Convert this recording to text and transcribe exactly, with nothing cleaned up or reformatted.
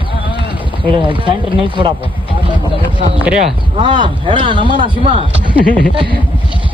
ಇಡು, ಸೆಂಟ್ರ್ ನಿಲ್ಸ್ಬಿಡಪ್ಪ ಸರಿಯಾ? ಹಾ, ಹೇಳ ನಮ್ಮಣ್ಣ ಸಿಂಹ.